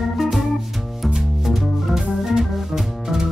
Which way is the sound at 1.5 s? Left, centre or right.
Centre.